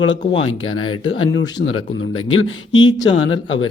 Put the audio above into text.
വാങ്ങിക്കാനായിട്ട് അന്വേഷിച്ച് നടക്കുന്നുണ്ടെങ്കിൽ ഈ ചാനൽ അവർ.